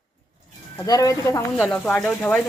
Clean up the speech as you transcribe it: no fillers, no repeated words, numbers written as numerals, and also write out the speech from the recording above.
हजार वेळा तुका सांगून झालं, असं आडव ठेवायचं.